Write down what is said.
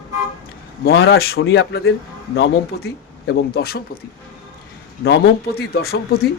মহারাজ শনি আপনাদের নবমপতি এবং দশমপতি, নবমপতি দশমপতি।